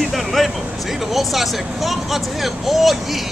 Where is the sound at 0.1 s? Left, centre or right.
Centre.